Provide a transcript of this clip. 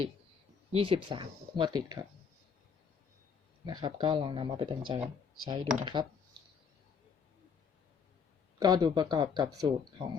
23 งวดติดครับ นะครับ ก็ลองนำมาไปตัดสินใจใช้ดูนะครับ ก็ดูประกอบกับสูตรของ